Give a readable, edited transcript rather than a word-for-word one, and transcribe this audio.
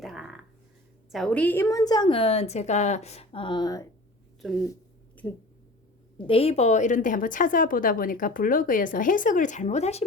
자, 우리 이 문장은 제가 좀 네이버 이런 데 한번 찾아보다 보니까 블로그에서 해석을 잘못하신